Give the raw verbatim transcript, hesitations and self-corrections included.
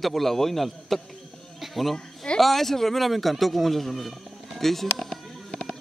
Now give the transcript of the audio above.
Por la boina al toque, ¿o no? ¿Eh? Ah, esa remera me encantó, como esa remera. ¿Qué dice?